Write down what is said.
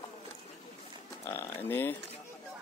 Nah, ini.